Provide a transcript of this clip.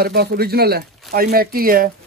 हमारे पास ओरिजिनल है, आई मैकी है।